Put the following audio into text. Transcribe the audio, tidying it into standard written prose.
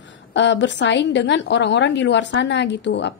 bersaing dengan orang-orang di luar sana gitu.